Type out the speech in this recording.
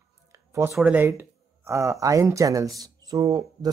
phosphorylate ion channels. So the